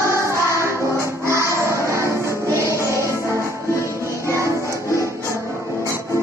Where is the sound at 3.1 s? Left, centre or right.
Left.